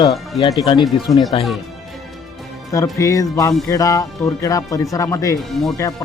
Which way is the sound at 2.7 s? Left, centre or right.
Centre.